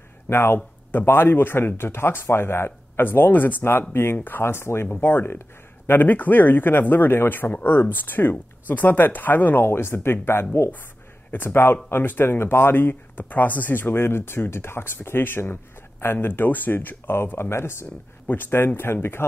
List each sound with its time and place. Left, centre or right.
0.3 s speech: left
3.9 s speech: left
18.3 s speech: left